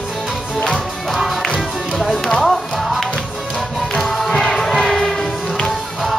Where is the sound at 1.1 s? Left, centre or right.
Centre.